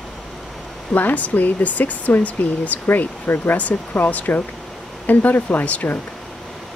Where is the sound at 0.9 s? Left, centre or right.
Left.